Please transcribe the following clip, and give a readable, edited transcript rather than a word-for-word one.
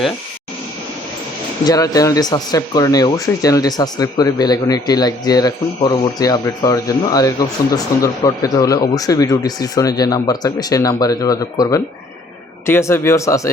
যারা চ্যানেলটি সাবস্ক্রাইব করে নেই, অবশ্যই চ্যানেলটি সাবস্ক্রাইব করে বেল আইকনে একটি লাইক দিয়ে রাখুন পরবর্তী আপডেট পাওয়ার জন্য। আর এরকম সুন্দর সুন্দর প্লট পেতে হলে অবশ্যই ভিডিও ডিসক্রিপশনে যে নাম্বার থাকবে সেই নাম্বারে যোগাযোগ করবেন। ঠিক আছে ভিউয়ার্স।